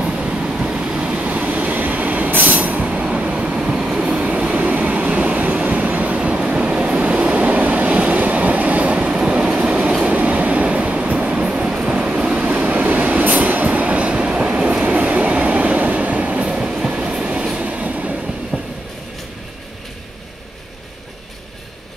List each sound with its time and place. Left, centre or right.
0.0 s vehicle: right
4.6 s train: right
12.4 s vehicle: right
13.2 s train: right; by 17.6 s centre
17.6 s train: right
18.5 s train: centre